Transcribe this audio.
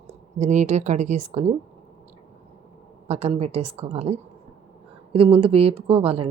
ఇది నీట్గా కడిగేసుకుని పక్కన పెట్టేసుకోవాలి. ఇది ముందు వేపుకోవాలండి.